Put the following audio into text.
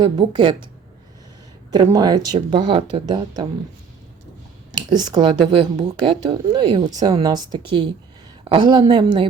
Букет, тримаючи багато, да, там, складових букету. Ну і оце у нас такий аглонемний.